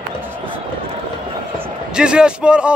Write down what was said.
Cizre Spor.